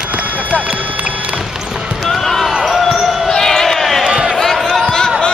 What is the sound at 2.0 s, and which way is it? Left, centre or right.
Basketball bounce, centre.